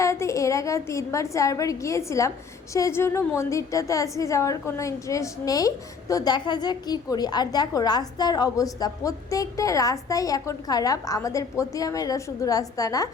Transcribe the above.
এর আগে তিনবার চারবার গিয়েছিলাম, সেই জন্য মন্দিরটাতে আজকে যাওয়ার কোনো ইন্টারেস্ট নেই। তো দেখা যাক কী করি। আর দেখো রাস্তার অবস্থা, প্রত্যেকটা রাস্তাই এখন খারাপ, আমাদের পতিরামের শুধু রাস্তা না।